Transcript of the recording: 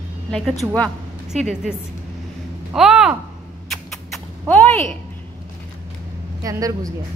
Like a चूहा. See this. Oh, ओए, ये अंदर घुस गया.